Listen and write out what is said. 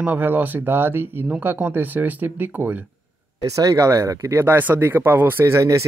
Velocidade e nunca aconteceu esse tipo de coisa. É isso aí, galera. Queria dar essa dica para vocês aí nesse